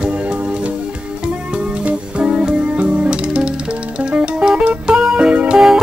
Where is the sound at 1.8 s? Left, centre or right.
Right.